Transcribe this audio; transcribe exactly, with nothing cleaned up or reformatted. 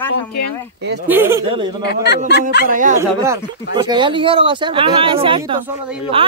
¿Con quién? Este, nosotros nos vamos a ir para allá a sembrar. Porque allá ligero va a ser, porque Ajá, exacto. Solo de irlo.